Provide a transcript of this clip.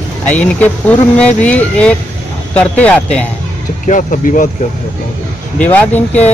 इनके पूर्व में भी एक करते आते हैं। तो क्या था विवाद, क्या था? विवाद इनके।